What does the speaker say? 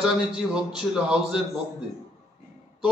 চেঁচামেচি হচ্ছিল হাউসের মধ্যে।